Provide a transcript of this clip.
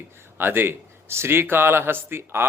అదే శ్రీకాళహస్తి.